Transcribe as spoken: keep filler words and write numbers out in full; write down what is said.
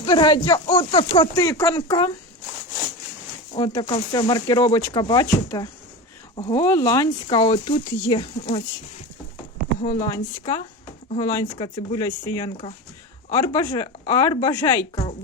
Третя отака тиканка. Отака вся маркіровочка, бачите? Голландська, отут є ось. Голландська. Голландська цибуля сіянка. Арбаже, арбажейка.